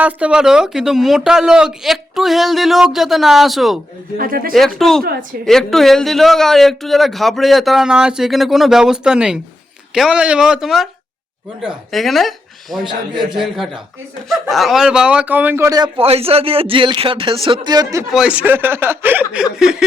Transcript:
আসতে পারো, কিন্তু মোটা লোক, একটু হেলদি লোক যাতে না আসো। একটু একটু হেলদি লোক আর একটু যারা ঘাবড়ে যায় তারা না আসে, এখানে কোনো ব্যবস্থা নেই। কেমন লাগে বাবা তোমার? কোনটা? এখানে? পয়সা দিয়ে জেল খাটা। আমার বাবা কমেন্ট করে পয়সা দিয়ে জেল খাটা, সত্যি সত্যি পয়সা।